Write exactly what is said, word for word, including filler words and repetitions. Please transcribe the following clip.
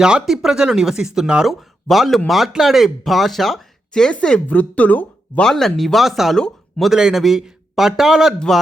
జాతి ప్రజలు నివసిస్తున్నారు, వాళ్ళు మాట్లాడే భాష, చేసే వృత్తులు, వాళ్ళ నివాసాలు మొదలైనవి పటాల ద్వారా.